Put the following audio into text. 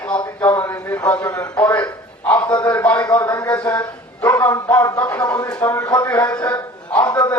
7 জানুয়ারি নির্বাচনের পরে আপনাদের বাড়িঘর ভেঙেছে, দোকানপাট, ব্যবসা প্রতিষ্ঠানের ক্ষতি হয়েছে, আপনাদের।